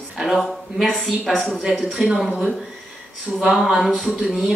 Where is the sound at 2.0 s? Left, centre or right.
Centre.